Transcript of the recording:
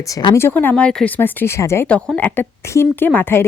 আমি যখন আমার ক্রিসমাস ট্রি সাজাই তখন একটা থিমকে মাথায়।